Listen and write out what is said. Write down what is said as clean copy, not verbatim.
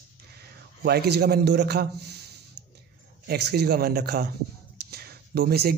Y की जगह मैंने 2 रखा, x की जगह 1 रखा, 2 में से एक।